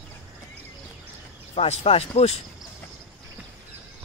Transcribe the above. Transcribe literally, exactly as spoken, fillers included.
Fast, fast, push.